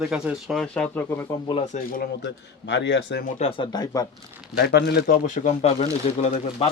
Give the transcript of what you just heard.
কাছে 6-7 রকমের কম্বল আছে, এগুলোর মধ্যে ভারী আছে, মোটা আছে, ডাইপার নিলে তো অবশ্যই কম পাবেন। এই যেগুলো দেখবেন।